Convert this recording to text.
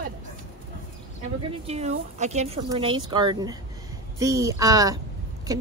Lettuce. And we're going to do, again from Renee's Garden, the